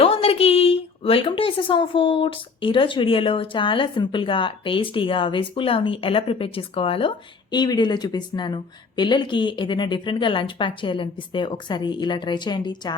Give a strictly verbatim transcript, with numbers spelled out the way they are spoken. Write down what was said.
అందరికీ welcome to S S Home Foods. ఈరోజు వీడియోలో చాలా సింపుల్గా, టేస్టీగా వెజ్ పులావ్ని ఎలా ప్రిపేర్ చేసుకోవాలో ఈ వీడియోలో చూపిస్తున్నాను. పిల్లలకి ఏదైనా డిఫరెంట్గా లంచ్ ప్యాక్ చేయాలనిపిస్తే ఒకసారి ఇలా ట్రై చేయండి. చాలా.